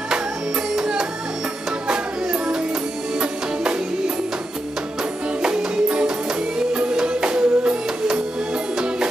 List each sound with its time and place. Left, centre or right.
0.7 s music: centre
5.4 s music: centre